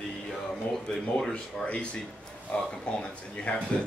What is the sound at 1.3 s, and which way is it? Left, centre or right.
Speech, left.